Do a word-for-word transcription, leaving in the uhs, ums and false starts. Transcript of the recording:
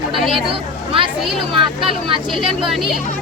కూడా లేదు. మా స్త్రీలు, మా అక్కలు, మా చెల్లెళ్ళు అని.